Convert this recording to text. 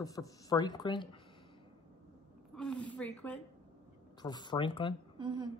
Frequent? Frequent. For frequent? Mm-hmm.